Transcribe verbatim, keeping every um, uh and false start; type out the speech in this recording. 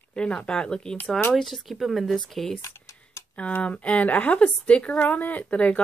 They're not bad looking. So I always just keep them in this case. Um, and I have a sticker on it that I got.